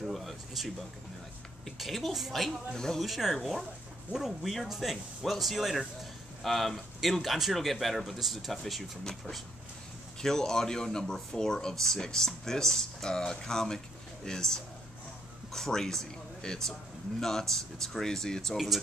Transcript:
Through a history book, and they're like, did Cable fight in the Revolutionary War? What a weird thing. Well, see you later. I'm sure it'll get better, but this is a tough issue for me personally. Kill Audio number 4 of 6. This comic is crazy. It's nuts. It's crazy. It's over the